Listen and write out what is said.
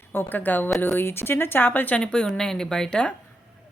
ఒక గవ్వలు, ఈ చిన్న చిన్న చేపలు చనిపోయి ఉన్నాయండి బయట.